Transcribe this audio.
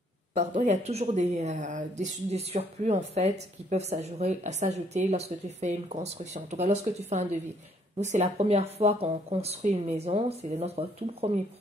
Pardon, il y a toujours des surplus en fait qui peuvent s'ajouter lorsque tu fais une construction. En tout cas, lorsque tu fais un devis. Nous, c'est la première fois qu'on construit une maison. C'est notre tout premier.